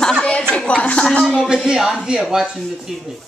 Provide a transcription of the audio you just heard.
Standing watching. Standing over here, I'm here watching the TV.